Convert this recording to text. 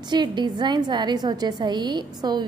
మంచి డిజైన్ శారీస్ వచ్చేసాయి. సో.